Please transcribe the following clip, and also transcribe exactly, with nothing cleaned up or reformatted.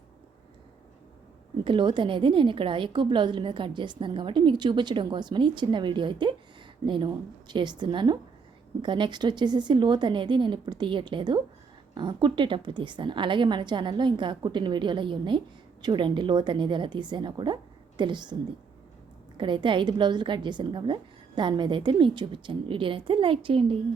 ఇంకా లోత్ అనేది నేను ఇక్కడ ఎక్కువ బ్లౌజుల మీద కట్ చేస్తున్నాను కాబట్టి మీకు చూపించడం కోసమని చిన్న వీడియో అయితే నేను చేస్తున్నాను. ఇంకా నెక్స్ట్ వచ్చేసేసి లోత్ అనేది నేను ఇప్పుడు తీయట్లేదు, కుట్టేటప్పుడు తీస్తాను. అలాగే మన ఛానల్లో ఇంకా కుట్టిన వీడియోలు అవి ఉన్నాయి చూడండి, లోత్ అనేది ఎలా తీసానో కూడా తెలుస్తుంది. ఇక్కడైతే ఐదు బ్లౌజులు కట్ చేశాను కాబట్టి దాని మీద అయితే మీకు చూపించాను. వీడియోని అయితే లైక్ చేయండి.